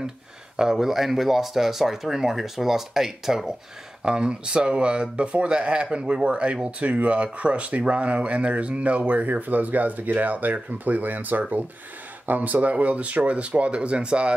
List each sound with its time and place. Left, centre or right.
0.6 s speech: centre
4.0 s speech: right